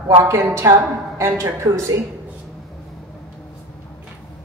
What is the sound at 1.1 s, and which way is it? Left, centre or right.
Speech, right.